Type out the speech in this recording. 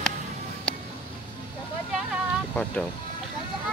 Jaga jarak. Padang.